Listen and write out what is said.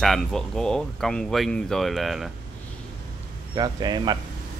Sàn vỗ gỗ cong vênh rồi là các cái mặt.